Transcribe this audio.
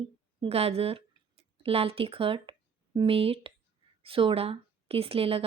गाजर, लाल तिखट, मीठ, सोडा, किसलेलं.